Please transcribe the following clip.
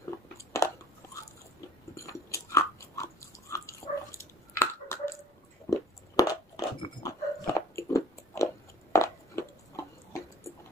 (no speech)